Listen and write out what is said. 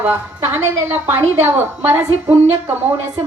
तहानलेल्याला पाणी द्यावं. महाराज, हे पुण्य कमवण्याचे.